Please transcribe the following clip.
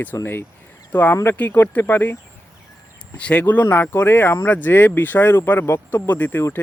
কিছু নেই। তো আমরা কি করতে পারি? সেগুলো না করে আমরা যে বিষয়ের উপর বক্তব্য দিতে উঠে।